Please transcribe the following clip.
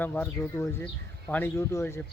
વારંવાર જોતું હોય છે, પાણી જોતું હોય છે.